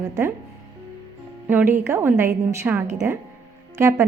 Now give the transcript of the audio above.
ನೋಡಿ, ಈಗ ಒಂದು 5 ನಿಮಿಷ ಆಗಿದೆ. ಕ್ಯಾಪನ್ನು.